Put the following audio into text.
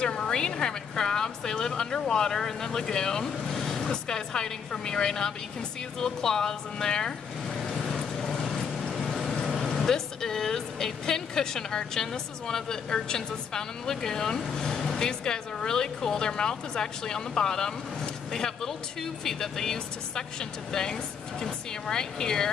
They're marine hermit crabs. They live underwater in the lagoon. This guy's hiding from me right now, but you can see his little claws in there. This is a pincushion urchin. This is one of the urchins that's found in the lagoon. These guys are really cool. Their mouth is actually on the bottom. They have little tube feet that they use to suction to things. You can see them right here.